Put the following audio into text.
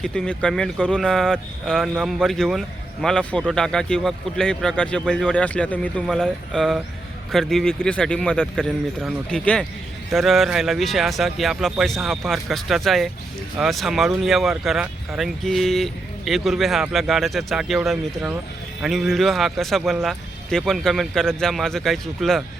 की तुम्ही कमेंट करून नंबर घेऊन मला फोटो टाका किंवा कुठल्याही प्रकारचे बैलजोडे असल्या तर मी तुम्हाला खरेदी विक्रीसाठी मदत करेन मित्रांनो. ठीक आहे. तर राहिला विषय असा की आपला पैसा हा फार कष्टाचा आहे. सांभाळून व्यवहार करा, कारण की 1 रुपये हा आपला गाड्याचा चाक एवढा आहे मित्रांनो. आणि व्हिडिओ हा कसा बनला ते पण कमेंट करत जा. माझं काही चुकलं.